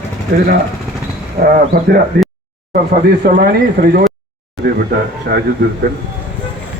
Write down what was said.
ഇതിന് ഭദ്ര സതീഷ് ചൊള്ളാനി, ശ്രീ ജോയ്. പ്രിയപ്പെട്ട ഷാജു തുരുത്തൻ.